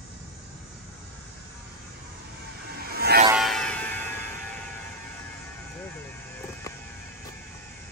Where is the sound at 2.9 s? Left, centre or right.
Right.